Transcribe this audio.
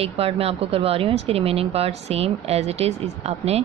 एक पार्ट मैं आपको करवा रही हूँ, इसके remaining part same as it is आपने।